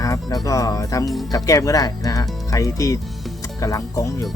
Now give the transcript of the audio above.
ครับ แล้วก็ทำกับแก้มก็ได้นะฮะใครที่ กำลังก้องอยู่